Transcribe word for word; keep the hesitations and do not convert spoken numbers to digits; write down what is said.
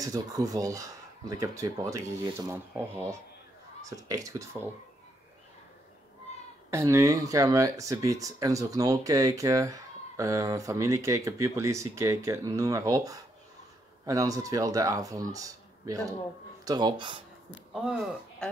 Zit ook goed vol, want ik heb twee borden gegeten, man. Ho, ho. Zit echt goed vol. En nu gaan we subiet Enzo Knol kijken, uh, familie kijken, buurpolitie kijken, noem maar op. En dan zit weer al de avond weer al erop. Erop. Oh,